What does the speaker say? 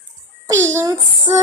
Pins.